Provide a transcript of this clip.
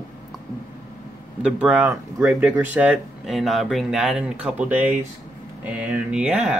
The brown Gravedigger set, and I bring that in a couple days. And yeah.